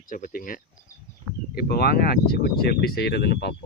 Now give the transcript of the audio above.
குச்சை பற்றிங்க. இப்போ வாங்க அச்சு குச்சி எப்படி செய்கிறதுன்னு பார்ப்போம்.